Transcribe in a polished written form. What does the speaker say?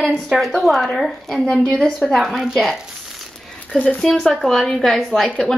And start the water and then do this without my jets, because it seems like a lot of you guys like it when